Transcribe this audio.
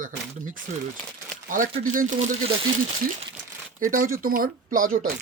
দেখালাম, এটা মিক্স হয়ে রয়েছে। আর একটা ডিজাইন তোমাদেরকে দেখিয়ে দিচ্ছি, এটা হচ্ছে তোমার প্লাজো টাইপ।